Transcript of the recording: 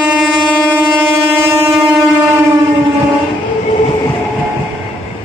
(no speech)